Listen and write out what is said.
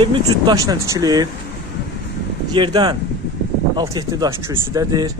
Evimiz cüt daşla tikilib. Yerdən 6-7 daş kürsüdədir.